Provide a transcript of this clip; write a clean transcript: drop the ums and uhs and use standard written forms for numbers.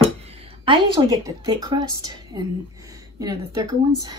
I usually get the thick crust and, you know, the thicker ones.